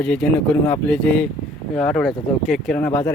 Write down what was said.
जेणेकरून आपले जे आठवड्याचा जो किराणा बाजार.